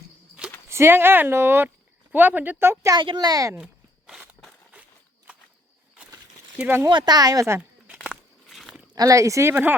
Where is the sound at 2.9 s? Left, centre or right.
Right.